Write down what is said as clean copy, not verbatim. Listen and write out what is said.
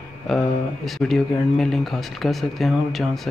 इस वीडियो के एंड में लिंक हासिल कर सकते हैं और जान सकते।